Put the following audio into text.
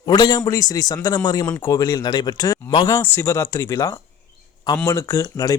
உடையாம்புலி ஸ்ரீ சந்தனமாரியம்மன் கோவிலில் நடைபெற்ற மகா சிவராத்திரி விழா அம்மனுக்கு நடை.